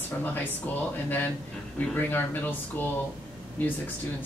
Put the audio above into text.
From the high school, and then we bring our middle school music students.